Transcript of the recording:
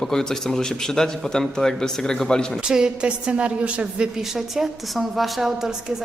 Pokoju coś, co może się przydać i potem to jakby segregowaliśmy. Czy te scenariusze wy piszecie? To są wasze autorskie